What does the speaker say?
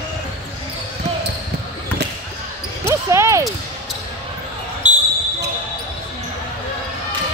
Good save.